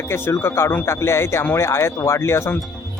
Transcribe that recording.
शुल्क काढून टाकले आहे. त्यामुळे आयात वाढली असून.